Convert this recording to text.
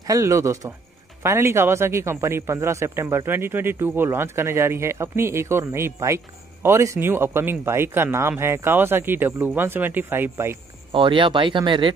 Hello दोस्तों, finally Kawasaki company 15 सितंबर 2022 को launch करने जा रही है अपनी एक और नई बाइक और इस new upcoming bike का नाम है कावासाकी W175 bike. और यह बाइक हमें रेड